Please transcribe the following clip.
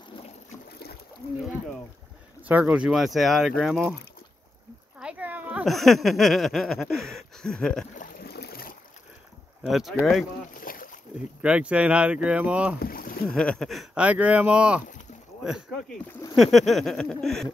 Here we go. Circles, you want to say hi to Grandma? Hi, Grandma. That's Greg. Grandma. Greg saying hi to Grandma. Hi, Grandma. I want some cookies.